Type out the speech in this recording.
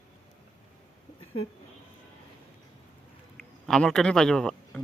आम्हाला का नाही पाहिजे बाबा.